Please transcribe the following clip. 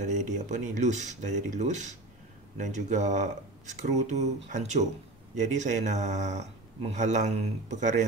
Dah jadi apa ni, loose, dah jadi loose dan juga skru tu hancur. Jadi saya nak menghalang perkara yang